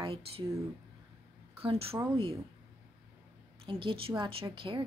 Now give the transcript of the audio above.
To control you and get you out your character.